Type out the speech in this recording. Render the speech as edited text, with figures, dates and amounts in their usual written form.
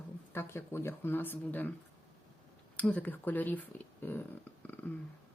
Так як одяг у нас буде, ну, таких кольорів.